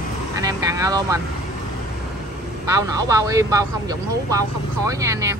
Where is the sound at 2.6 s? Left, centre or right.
Centre.